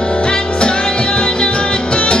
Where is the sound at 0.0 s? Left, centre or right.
Left.